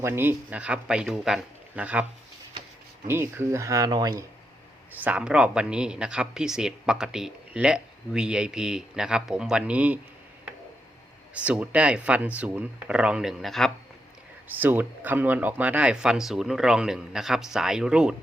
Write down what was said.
วันนี้นะครับไปดูกันนะครับ นี่คือฮานอย 3 รอบวันนี้นะครับ พิเศษปกติและ VIP นะครับผมวันนี้ สูตรได้ฟัน0รอง1นะครับ สูตรคำนวณออกมาได้ฟัน0รอง1นะครับ สายรูด